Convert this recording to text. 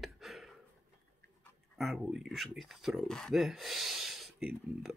I will usually throw this in the